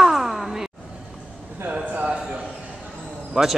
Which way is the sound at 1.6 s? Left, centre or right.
Right.